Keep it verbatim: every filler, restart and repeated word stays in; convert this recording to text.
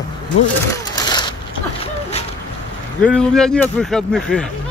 Ну, говорит, у меня нет выходных. И